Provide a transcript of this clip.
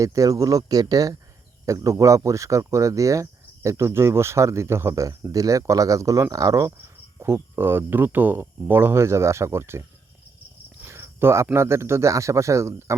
এই তেলগুলো কেটে একটু গোড়া পরিষ্কার করে দিয়ে একটু জৈব সার দিতে হবে। দিলে কলা গাছগুলো আরও খুব দ্রুত বড় হয়ে যাবে আশা করছি। তো আপনাদের যদি আশেপাশে।